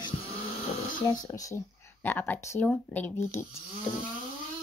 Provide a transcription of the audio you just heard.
30 ל-4 קילו לרביעית.